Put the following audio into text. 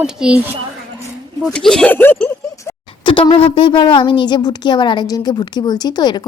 ভুটকি ভুটকি। তো তোমরা ভাবতেই পারো আমি নিজে ভুটকি আবার আরেকজনকে ভুটকি বলছি, তো এরকম।